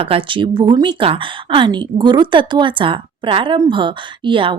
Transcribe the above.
त्यागाची भूमिका आणि गुरुतत्वाचा प्रारंभ या.